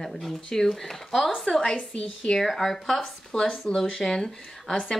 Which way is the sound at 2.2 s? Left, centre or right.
Centre.